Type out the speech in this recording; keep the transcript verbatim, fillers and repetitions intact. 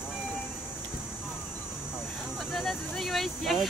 我真的只是因为鞋。